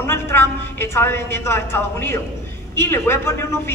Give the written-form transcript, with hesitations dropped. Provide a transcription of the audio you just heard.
Donald Trump estaba vendiendo a Estados Unidos. Y les voy a poner unos